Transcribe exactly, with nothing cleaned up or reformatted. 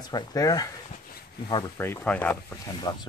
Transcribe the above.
That's right there. Harbor Freight probably have it for ten bucks.